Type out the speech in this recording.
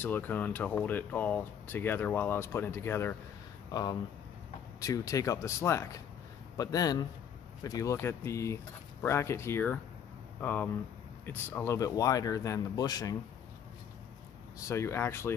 Silicone to hold it all together while I was putting it together to take up the slack. But then, if you look at the bracket here, it's a little bit wider than the bushing, so you actually